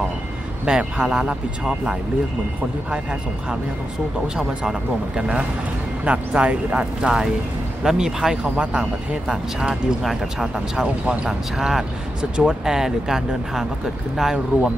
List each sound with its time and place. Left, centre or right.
0.7 s speech: centre